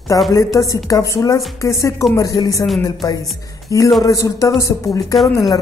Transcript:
Tabletas y cápsulas que se comercializan en el país, y los resultados se publicaron en la